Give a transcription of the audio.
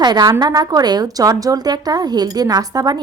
রান্না না করেও চটজলদি একটা হেলদি নাস্তা বানিয়ে।